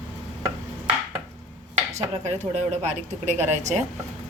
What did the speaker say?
अशा प्रकारे थोडं एवढं बारीक तुकडे करायचे.